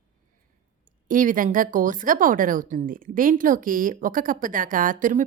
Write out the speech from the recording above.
ఈ విధంగా కోర్స్గా పౌడర్ అవుతుంది. దీంట్లోకి ఒక కప్పు దాకా తురిమి